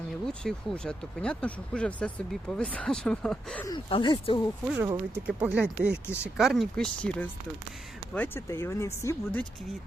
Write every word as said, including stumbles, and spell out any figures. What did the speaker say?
І лучше, і хуже. То понятно, що хуже все собі повисаджувала. Але з цього хужого ви тільки погляньте, які шикарні кущі ростуть. Бачите, і вони всі будуть квітнути.